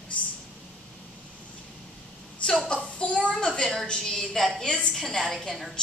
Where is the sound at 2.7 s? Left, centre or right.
Centre.